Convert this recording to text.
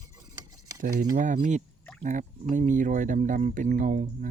จะเห็นว่ามีดนะครับไม่มีรอยดำๆเป็นเงานะ